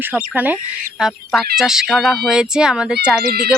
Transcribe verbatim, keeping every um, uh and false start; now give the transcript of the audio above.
সবখানে পাট চাষ করা হয়েছে আমাদের চারিদিকে।